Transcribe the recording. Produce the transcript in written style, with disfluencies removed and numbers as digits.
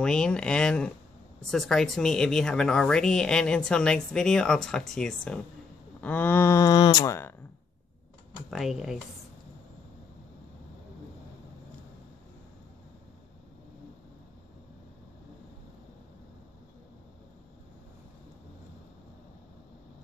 And subscribe to me if you haven't already. And until next video, I'll talk to you soon. Bye, guys.